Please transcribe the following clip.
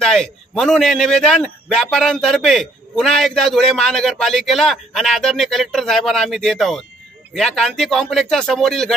आहे. म्हणून हे निवेदन व्यापाऱ्यांतर्फे पुन्हा एकदा धुळे महानगरपालिकेला आणि आदरणीय कलेक्टर साहेबांना आम्ही देत आहोत. या कांती कॉम्प्लेक्सच्या समोरील.